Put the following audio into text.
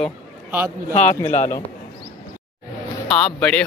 हाथ मिला लो। आप बड़े।